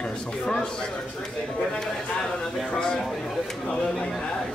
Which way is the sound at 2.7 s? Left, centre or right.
Centre.